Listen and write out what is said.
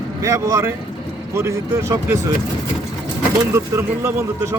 ব্যবহারে পরিচিত সব কিছু, বন্ধুত্বের মূল্য, বন্ধুত্বের সব।